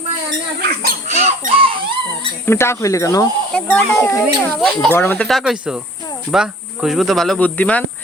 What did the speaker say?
তুমি টাক হইলে কেন? গরমেতে টাক হইছো? বাহ, খুশবু তো ভালো বুদ্ধিমান।